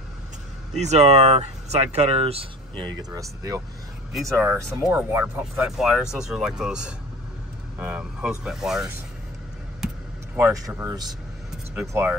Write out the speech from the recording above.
These are side cutters. You know, you get the rest of the deal. These are some more water pump type pliers. Those are like those hose clamp pliers, wire strippers, big pliers.